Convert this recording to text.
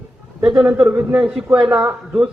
त्याच्यानंतर विज्ञान शिकवायला जो.